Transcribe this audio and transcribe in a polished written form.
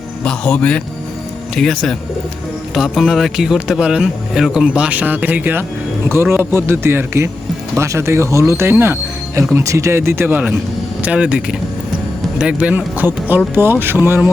বা হবে, ঠিক আছে। তো আপনারা কি করতে পারেন, এরকম বাসা থেকে ঘরোয়া পদ্ধতি আর কি, বাসা থেকে হলুদ না এরকম ছিটাই দিতে পারেন চারিদিকে, দেখবেন খুব অল্প সময়ের।